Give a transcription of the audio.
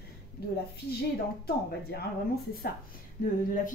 De la figer dans le temps, on va dire, hein, vraiment c'est ça, de la